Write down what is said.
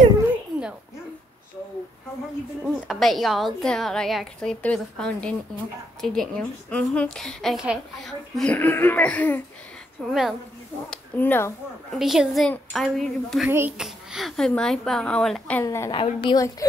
No. I bet y'all thought I actually threw the phone, didn't you? Didn't you? Mm-hmm. Okay. Well, no. Because then I would break my phone and then I would be like,